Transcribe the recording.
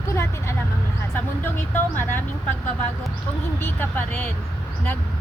Ko natin alam ang lahat. Sa mundong ito, maraming pagbabago. Kung hindi ka pa rin nag